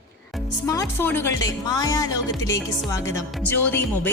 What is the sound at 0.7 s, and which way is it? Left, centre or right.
Speech, centre.